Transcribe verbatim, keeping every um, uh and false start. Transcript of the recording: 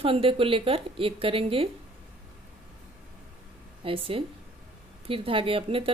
फंदे को लेकर एक करेंगे ऐसे, फिर धागे अपने तरफ।